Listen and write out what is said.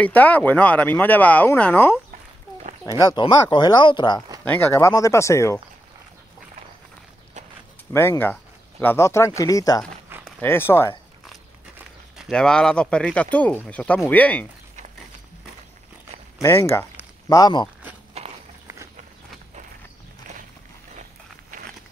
Bueno, ahora mismo lleva una, ¿no? Venga, toma, coge la otra. Venga, que vamos de paseo. Venga, las dos tranquilitas. Eso es. Lleva a las dos perritas tú. Eso está muy bien. Venga, vamos.